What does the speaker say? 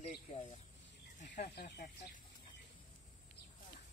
लेके आया।